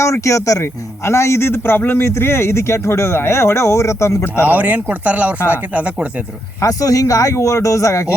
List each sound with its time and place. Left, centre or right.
0.0 s speech: left
0.6 s a man's voice: left
4.4 s speech: right
6.6 s speech: left